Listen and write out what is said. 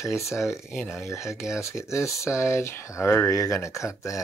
Trace out, you know, your head gasket this side, however you're going to cut that.